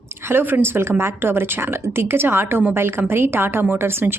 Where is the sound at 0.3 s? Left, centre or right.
Right.